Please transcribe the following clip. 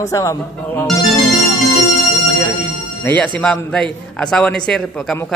Sa ma'am. Nahiya si ma'am day. Asawa ni sir, kamukha.